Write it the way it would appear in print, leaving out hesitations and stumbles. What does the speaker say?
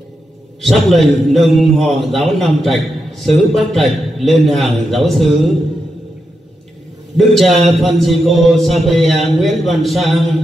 Sắc lệnh nâng họ giáo Nam Trạch, xứ Bắc Trạch lên hàng giáo xứ. Đức cha Francisco Xavier Nguyễn Văn Sang.